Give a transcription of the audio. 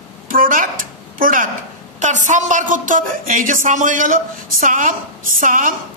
Product, product, তার সাম বার করতে হবে। এই যে সাম হয়ে গেল, সাম সাম।